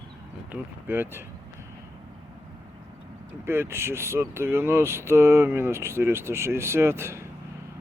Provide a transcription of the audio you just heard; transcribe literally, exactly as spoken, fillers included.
І тут п'ять. п'ять тисяч шістсот дев'яносто мінус чотириста шістдесят.